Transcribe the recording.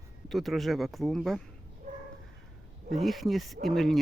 Тут рожева клумба, ліхніс і мильня.